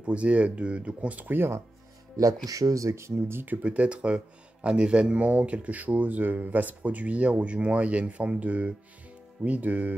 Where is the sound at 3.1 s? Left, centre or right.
Right.